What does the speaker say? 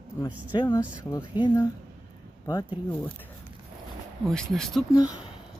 Ось це у нас лохина Патріот. Ось наступна.